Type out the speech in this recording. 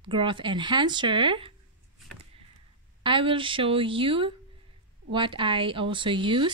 Growth Enhancer, I will show you what I also use.